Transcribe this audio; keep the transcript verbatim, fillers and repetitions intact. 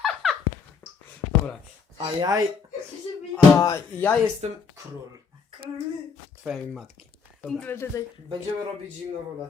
Dobra. A ja... A ja jestem król. Król. Twojej matki. Dobra. Dobra, tutaj. Będziemy robić zimną wodę.